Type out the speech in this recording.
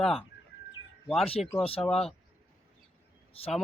ವಾರ್ಷಿಕೋತ್ಸವ.